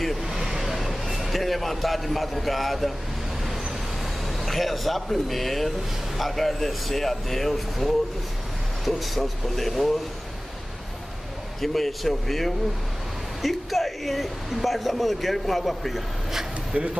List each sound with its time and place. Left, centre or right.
0.3 s vehicle: centre
1.4 s speech: centre
4.3 s speech: centre
11.6 s speech: centre
16.7 s speech: right